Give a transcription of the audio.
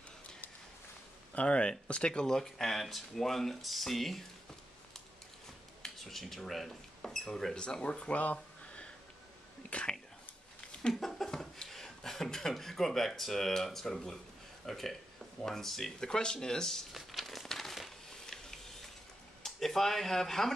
All right, let's take a look at 1C. Switching to red. Code red. Does that work well? Kinda. Going back to, let's go to blue. Okay, 1C. The question is, if I have, how many